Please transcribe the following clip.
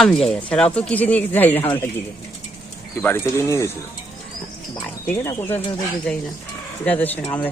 আমি যাই না স্যার, অত কিছু নিয়ে যাই না আমরা, কি জানি। কি বাড়ি থেকে নিয়ে গেছিল? বাড়ি থেকে না কোথা থেকে যাই না, যাদের সঙ্গে আমরা।